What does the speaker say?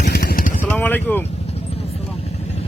আসসালামু আলাইকুম।